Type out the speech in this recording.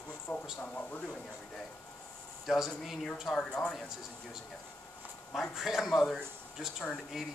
We're focused on what we're doing every day. Doesn't mean your target audience isn't using it. My grandmother just turned 80.